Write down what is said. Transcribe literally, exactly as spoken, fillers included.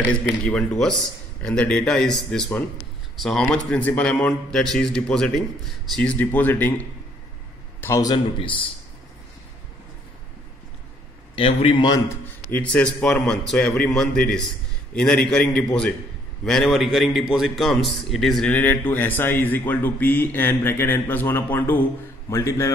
Has been given to us and the data is this one. So how much principal amount that she is depositing? She is depositing thousand rupees every month. It says per month, so every month it is in a recurring deposit. Whenever recurring deposit comes, it is related to S I is equal to P and bracket n plus one upon two multiply.